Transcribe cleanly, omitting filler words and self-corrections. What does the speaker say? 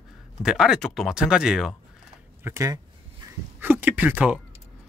근데 아래쪽도 마찬가지예요. 이렇게 흡기 필터.